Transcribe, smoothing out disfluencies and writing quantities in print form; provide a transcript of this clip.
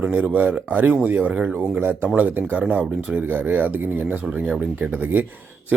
நிருபர் அறிவுமதி அவர்கள் உங்களை தமிழகத்தின் கருணா அப்படின்னு சொல்லியிருக்காரு, அதுக்கு நீங்கள் என்ன சொல்கிறீங்க அப்படின்னு கேட்டதுக்கு.